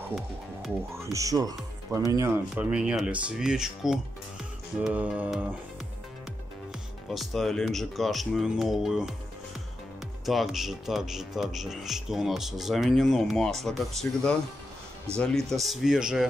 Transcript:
Еще поменяли свечку. Поставили НЖКшную новую. Также, что у нас? Заменено масло, как всегда. Залито свежее.